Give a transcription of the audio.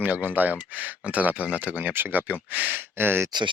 Mnie oglądają, no to na pewno tego nie przegapią. Coś.